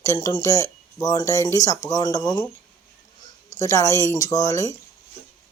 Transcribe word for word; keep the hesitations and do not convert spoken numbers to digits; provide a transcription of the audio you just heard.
తింటుంటే బాగుంటాయండి, చప్పగా ఉండవు. కాబట్టి అలా వేయించుకోవాలి.